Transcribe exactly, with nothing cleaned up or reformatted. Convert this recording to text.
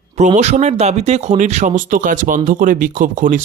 প্রমোশনের দাবিতে খনির সমস্ত কাজ বন্ধ করে বিক্ষোভ খনি।